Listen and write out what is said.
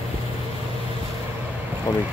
Morning.